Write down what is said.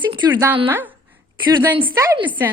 Kürdanla? Kürdan ister misin?